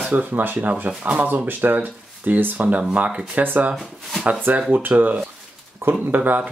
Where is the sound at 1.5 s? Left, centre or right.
Right.